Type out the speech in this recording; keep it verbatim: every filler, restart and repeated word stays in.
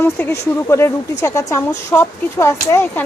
চামচ থেকে শুরু করে রুটি ছাকা চামচ সব কিছু আছে এখানে।